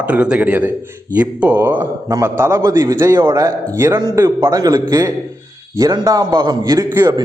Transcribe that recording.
மாற்றுக்கிறதே கிடையாது. இப்போது நம்ம தளபதி விஜயோட இரண்டு படங்களுக்கு இரண்டாம் பாகம் இருக்குது.